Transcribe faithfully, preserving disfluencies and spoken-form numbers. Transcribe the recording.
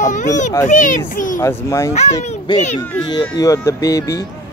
Abdul Aziz Azmain Sheikh baby. You are the baby.